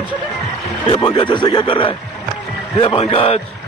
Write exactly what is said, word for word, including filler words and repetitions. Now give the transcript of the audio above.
ये पंकज ऐसे क्या कर रहा है? ये पंकज।